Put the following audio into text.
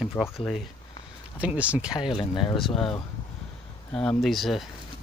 Broccoli. I think there's some kale in there as well. These are